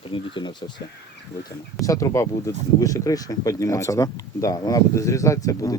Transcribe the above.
Принудительно це все витягну. Ця труба буде вище криші підніматися. Оце, да? Да, вона буде зрізатися, буде.